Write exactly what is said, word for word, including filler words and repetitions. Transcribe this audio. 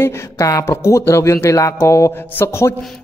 ការប្រកួតរវាងកីឡាករសុខុច។